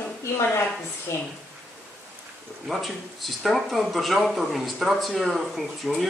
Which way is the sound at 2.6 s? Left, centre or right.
Centre.